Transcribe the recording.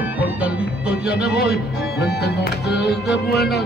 Portalito ya me voy, cuenten ustedes de buena.